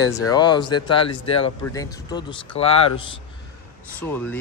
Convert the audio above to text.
Ó, os detalhes dela por dentro todos claros. Soleira.